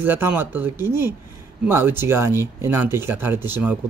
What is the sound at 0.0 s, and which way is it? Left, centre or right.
Speech, centre.